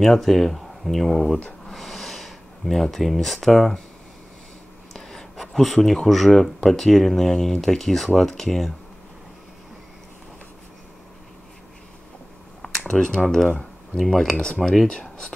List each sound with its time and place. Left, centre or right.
0.0 s speech: centre
1.7 s a sound: centre
4.9 s speech: centre
12.8 s speech: centre
14.3 s speech: centre
14.6 s speech: centre
14.9 s speech: centre